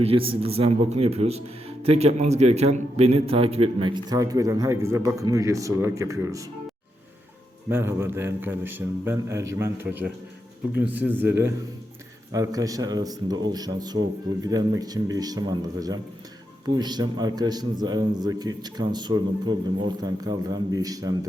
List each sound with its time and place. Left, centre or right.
0.0 s speech: right
7.7 s a man's voice: centre